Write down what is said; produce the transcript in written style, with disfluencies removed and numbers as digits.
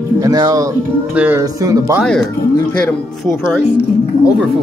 And now they're suing the buyer who paid them full price, over full.